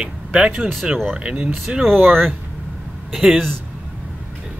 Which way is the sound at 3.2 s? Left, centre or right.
Centre.